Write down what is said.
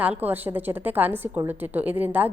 4 ವರ್ಷದ ಚಿರತೆ ಕಾಣಿಸಿಕೊಳ್ಳುತ್ತಿತ್ತು. ಇದರಿಂದ.